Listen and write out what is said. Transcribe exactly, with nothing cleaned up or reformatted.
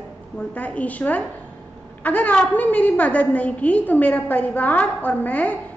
बोलता है, ईश्वर, अगर आपने मेरी मदद नहीं की तो मेरा परिवार और मैं।